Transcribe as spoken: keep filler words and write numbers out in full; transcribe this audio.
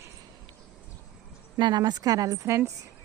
నా నమస్కారాలు ఫ్రెండ్స్.